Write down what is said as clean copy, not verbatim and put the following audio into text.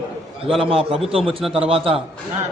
ఇవాళ మా ప్రభుత్వం వచ్చిన తర్వాత.